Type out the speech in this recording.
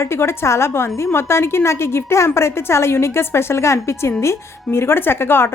Quality కూడా చాలా బాగుంది. మొత్తానికి నాకు ఈ గిఫ్ట్ హ్యాంపర్ అయితే చాలా యూనిక్గా స్పెషల్గా అనిపించింది. మీరు కూడా చక్కగా ఆర్డర్.